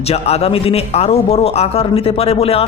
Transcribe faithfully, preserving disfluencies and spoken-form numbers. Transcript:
যা আগামী দিনে আরও বড় আকার নিতে পারে বলে।